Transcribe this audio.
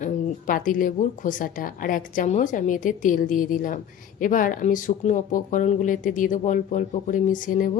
পাতিলেবুর খোসাটা, আর 1 চামচ আমি এতে তেল দিয়ে দিলাম। এবার আমি শুকনো উপকরণগুলো এতে দিয়ে দেবো, অল্প অল্প করে মিশিয়ে নেব।